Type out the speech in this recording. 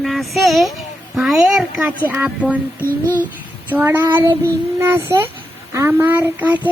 আসে, ভাইয়ের কাছে আপন তিনি চড়ার বিন্যাসে, আমার কাছে।